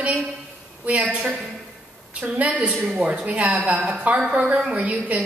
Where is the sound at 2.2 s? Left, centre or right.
Right.